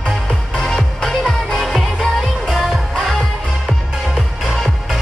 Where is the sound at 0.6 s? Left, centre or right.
Centre.